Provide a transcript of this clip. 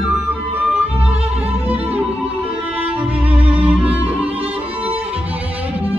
(no speech)